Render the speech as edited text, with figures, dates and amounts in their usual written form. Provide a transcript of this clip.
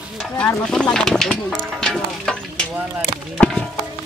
আর বছর লাগাবে।